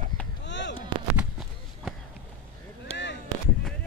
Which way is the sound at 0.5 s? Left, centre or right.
Left.